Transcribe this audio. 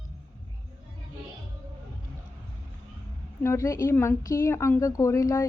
ನೋಡ್ರಿ, ಈ ಮಂಕಿ ಹಂಗ ಗೋರಿಲ್ಲ.